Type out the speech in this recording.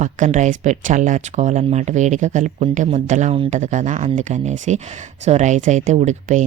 పక్కన రైస్ పెట్టి చల్లార్చుకోవాలన్నమాట. వేడిగా కలుపుకుంటే ముద్దలా ఉంటుంది కదా, అందుకనేసి. సో రైస్ అయితే ఉడికిపోయింది.